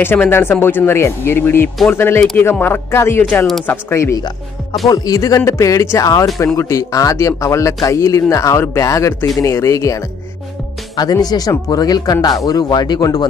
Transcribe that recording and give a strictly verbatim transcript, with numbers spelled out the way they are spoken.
ശേഷം എന്താണ് സംഭവിച്ചതെന്നറിയാൻ ഈ ഒരു വീഡിയോ ഇപ്പോൾ തന്നെ ലൈക്ക് ചെയ്യുക, മറക്കാതെ ഈ ഒരു ചാനൽ ഒന്ന് സബ്സ്ക്രൈബ് ചെയ്യുക. അപ്പോൾ ഇത് കണ്ട് പേടിച്ച ആ ഒരു പെൺകുട്ടി ആദ്യം അവളുടെ കയ്യിലിരുന്ന ആ ഒരു ബാഗ് എടുത്ത് ഇതിനെ എറിയുകയാണ്. അതിനുശേഷം പുറകിൽ കണ്ട ഒരു വടി കൊണ്ടുവന്ന്.